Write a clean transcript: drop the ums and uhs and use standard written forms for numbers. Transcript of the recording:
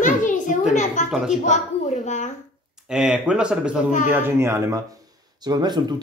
Immagini se uno è fatto tipo a curva? Quella sarebbe stata un'idea geniale, ma secondo me sono tutti.